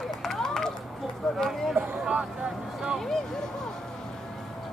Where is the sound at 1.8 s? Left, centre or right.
Right.